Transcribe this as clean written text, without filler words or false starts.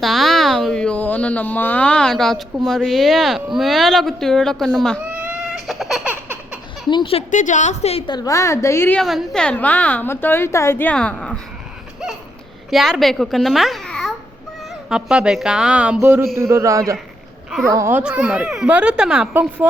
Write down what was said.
ಅಯ್ಯೋ ನನ್ನಮ್ಮ ರಾಜ್ಕುಮಾರಿ, ಮೇಲಾಗುತ್ತೆ ಹೇಳಕ್ಕನ್ನಮ್ಮ. ನಿಂಗೆ ಶಕ್ತಿ ಜಾಸ್ತಿ ಐತಲ್ವಾ, ಧೈರ್ಯವಂತೆ ಅಲ್ವಾ, ಮತ್ತೆ ಅಳ್ತಾ ಇದೆಯಾ? ಯಾರು ಬೇಕು ಕಂದಮ್ಮ? ಅಪ್ಪ ಬೇಕಾ? ಬರುತ್ತಿರೋ ರಾಜ ರಾಜ್ಕುಮಾರಿ ಬರುತ್ತಮ್ಮ. ಅಪ್ಪಂಗೆ ಫೋನ್.